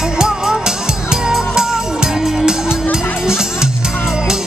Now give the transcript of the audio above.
I want to hear from you.